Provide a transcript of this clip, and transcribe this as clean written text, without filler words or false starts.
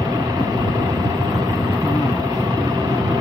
(no speech)